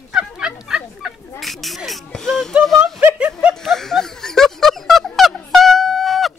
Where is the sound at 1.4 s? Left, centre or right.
Centre.